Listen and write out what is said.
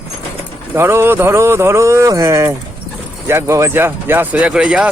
ধরো ধরো ধরো, হ্যাঁ যাক বাবা, যা যা সোজা করে যা।